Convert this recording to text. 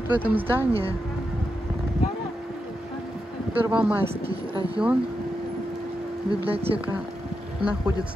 В этом здании Первомайский район. Библиотека находится.